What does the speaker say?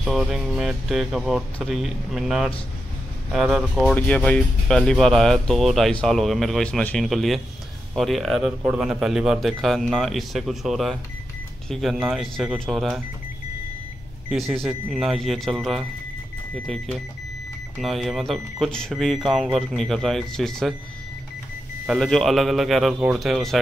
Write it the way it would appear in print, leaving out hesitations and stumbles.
Storing may take about 3 minutes. Error code ये भाई पहली बार आया, 2-2.5 साल हो गए मेरे को इस मशीन को लिए, और ये एरर कोड मैंने पहली बार देखा है। ना इससे कुछ हो रहा है, ठीक है, ना इससे कुछ हो रहा है, किसी से ना ये चल रहा है, ये देखिए ना ये, मतलब कुछ भी काम वर्क नहीं कर रहा है इस चीज़ से। पहले जो अलग अलग एरर कोड थे वो।